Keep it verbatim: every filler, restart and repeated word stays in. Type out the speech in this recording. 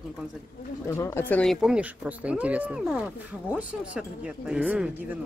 Он за- Ага. А цену не помнишь? Просто интересно. Ну, восемьдесят где-то, если не девяносто.